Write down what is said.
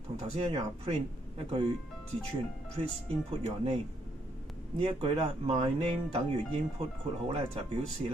同頭先一樣，print 一句字串，please input your name。呢一句咧，my name 等於 input 括號咧，就表示。